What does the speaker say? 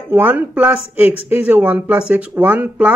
1 plus x, এই যে 1 plus x, 1 plus.